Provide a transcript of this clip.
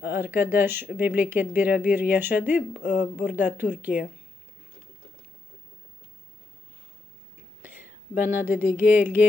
Arkadaş memleket beraber yaşadı burada Türkiye. Bana dedi gel gel.